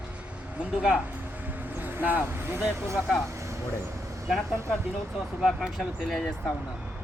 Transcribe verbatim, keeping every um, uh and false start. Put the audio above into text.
ముందుగా నా హృదయపూర్వక గణతంత్ర దినోత్సవ శుభాకాంక్షలు తెలియజేస్తా ఉన్నాను.